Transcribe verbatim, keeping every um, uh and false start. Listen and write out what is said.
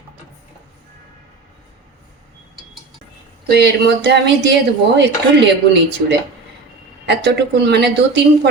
তো এর মধ্যে আমি দিয়ে দেবো একটু লেবু নিচুড়ে, এতটুকুন মানে দু তিন।